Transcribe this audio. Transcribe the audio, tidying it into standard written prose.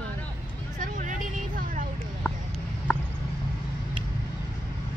Sir वो ready नहीं था और आउट हो गया।